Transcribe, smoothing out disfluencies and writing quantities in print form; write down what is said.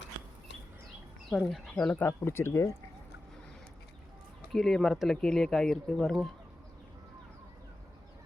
பாருங்கள் எவ்வளோ காய் பிடிச்சிருக்கு. கீழே மரத்தில் கீழே காய் இருக்குது பாருங்கள்.